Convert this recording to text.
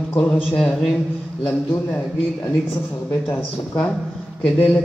כל ראשי הערים למדו להגיד, אני צריך הרבה תעסוקה כדי.